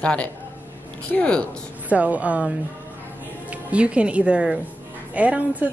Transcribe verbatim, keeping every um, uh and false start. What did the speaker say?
Got it. Cute. So, um, you can either add on to